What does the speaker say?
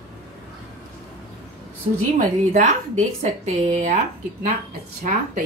सूजी मलीदा देख सकते हैं आप कितना अच्छा।